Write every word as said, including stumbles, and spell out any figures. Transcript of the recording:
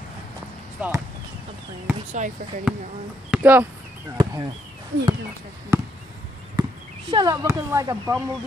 Stop. I'm playing. I'm sorry for hurting your arm. Go. Uh, Yeah, don't touch me. Shut up, looking like a bumblebee.